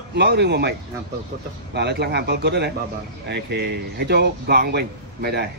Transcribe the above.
មកឬមកម៉េច? 57គត់ទៅ។ បាទឥឡូវថ្លឹង57គត់ណា។ បាទបាទ។ OK ហើយចូលកង់វិញមិនដែរ?